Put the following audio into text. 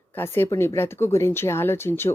కాసేపు నీ బ్రతుకు గురించి ఆలోచించు.